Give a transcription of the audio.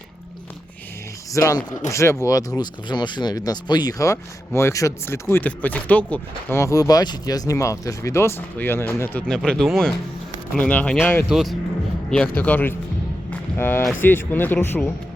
Зранку вже була відгрузка, вже машина від нас поїхала. Бо якщо слідкуєте по Тіктоку, то могли бачити, я знімав теж відос, то я не тут не придумую, не наганяю тут, як то кажуть, січку не трушу.